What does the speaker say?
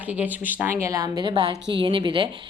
Belki geçmişten gelen biri, belki yeni biri.